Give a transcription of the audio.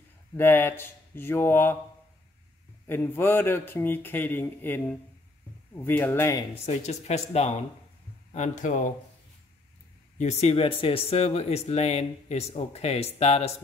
that your inverter communicating in via LAN. So you just press down until you see where it says server is LAN is okay, status.